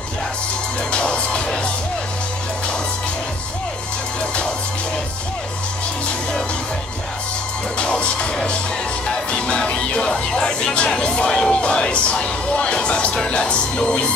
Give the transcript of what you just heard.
Le corps du Christ, le corps du Christ, le corps du Christ. Jésus a mis 20 piastres. Le corps du Christ. Ave Maria, avec Jennifer Lopez. Le pape, c'est un latino, il